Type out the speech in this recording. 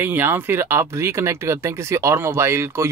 या फिर आप रिकनेक्ट करते हैं किसी और मोबाइल को।